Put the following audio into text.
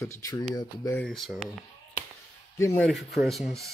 Put the tree up today, so getting ready for Christmas.